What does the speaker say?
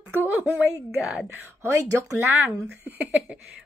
Ko. Oh my God. Hoy, joke lang.